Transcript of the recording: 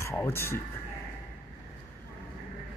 好气。